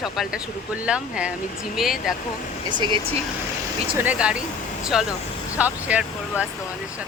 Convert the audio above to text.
সকালটা শুরু করলাম। হ্যাঁ, আমি জিমে দেখো এসে গেছি, পিছনে গাড়ি। চলো সব শেয়ার করবো আজ তোমাদের সাথে।